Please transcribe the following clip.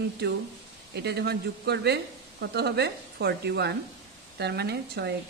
Into এটা যখন যোগ করবে কত হবে? 41। তার মানে 6।